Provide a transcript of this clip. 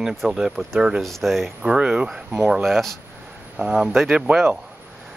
And filled it up with dirt as they grew, more or less. They did well.